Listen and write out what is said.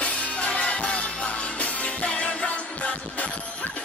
You better run, run, run.